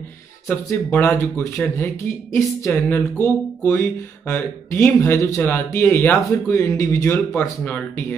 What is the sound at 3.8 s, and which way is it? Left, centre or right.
Speech, left.